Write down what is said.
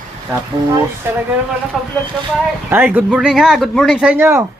Tapos Talaga naman naka-vlog ka pa eh. Ay, good morning ha. Good morning sa inyo.